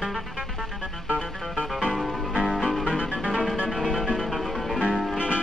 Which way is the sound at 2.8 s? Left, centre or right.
Centre.